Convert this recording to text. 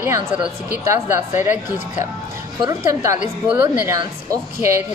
Անձեռոցիկի 10 դասերը գիրքը։ Խորհուրդ եմ տալիս բոլոր նրանց, ովքեր